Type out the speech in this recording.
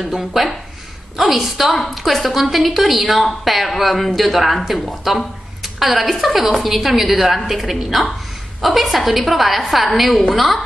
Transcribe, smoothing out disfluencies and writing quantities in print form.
Dunque, ho visto questo contenitorino per deodorante vuoto. Allora, visto che avevo finito il mio deodorante cremino, ho pensato di provare a farne uno.